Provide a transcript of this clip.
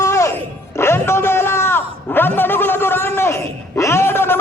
2100 అడుగుల దూరాన్ని 7.